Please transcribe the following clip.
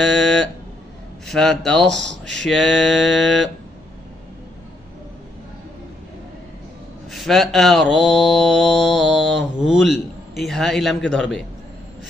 ফাতাখশা। ফাআরাহুল, এই হা এই লামকে ধরবে।